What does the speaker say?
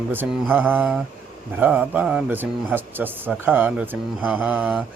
నృసింహః భ్రాతా నృసింహశ్చ సఖా నృసింహః.